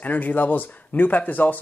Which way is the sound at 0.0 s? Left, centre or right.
Left.